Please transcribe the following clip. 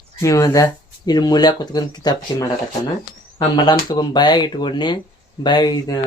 ನೀವದ ಇಲ್ಲಿ ಮೂಲ್ಯಾಗ ಕುತ್ಕೊಂಡು ಕಿತಾಪತಿ ಮಾಡಕತ್ತಾನ. ಆ ಮಲಾಮ್ ತಗೊಂಡ್ ಬಾಯಾಗ ಇಟ್ಕೊಂಡೆ, ಬಾಯಾಗ ಇದು.